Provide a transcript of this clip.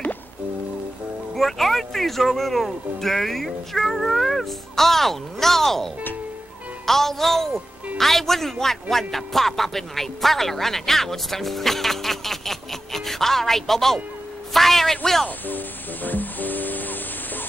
But aren't these a little dangerous? Oh, no. Although, I wouldn't want one to pop up in my parlor unannounced. All right, Bobo. Fire at will.